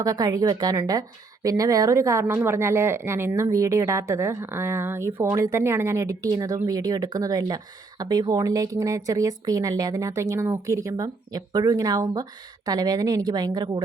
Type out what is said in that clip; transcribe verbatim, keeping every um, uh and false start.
ഒക്കെ കഴുകി വെക്കാനുണ്ട്. പിന്നെ വേറൊരു കാരണമെന്ന് പറഞ്ഞാൽ ഞാൻ എന്നും വീഡിയോ ഇടാത്തത് ഈ ഫോണിൽ തന്നെയാണ് ഞാൻ എഡിറ്റ് ചെയ്യുന്നതും വീഡിയോ എടുക്കുന്നതും എല്ലാം. അപ്പോൾ ഈ ഫോണിലേക്ക് ഇങ്ങനെ ചെറിയ സ്ക്രീനല്ലേ, അതിനകത്ത് ഇങ്ങനെ നോക്കിയിരിക്കുമ്പം എപ്പോഴും ഇങ്ങനെ ആവുമ്പോൾ തലവേദന എനിക്ക് ഭയങ്കര കൂടുതലാണ്.